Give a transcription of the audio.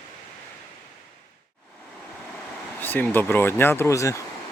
Всім доброго дня, друзі.